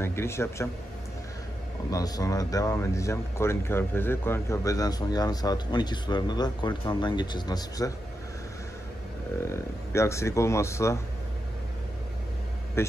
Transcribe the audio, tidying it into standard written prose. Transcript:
Giriş yapacağım. Ondan sonra devam edeceğim Korint Körfezi. Korint Körfezi'nden sonra yarın saat 12 sularında da Korint Kanalı'ndan geçeceğiz nasipse. Bir aksilik olmazsa.